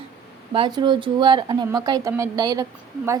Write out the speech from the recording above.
બાજરો, જુવાર અને મકાઈ તમે ડાયરેક્ટ.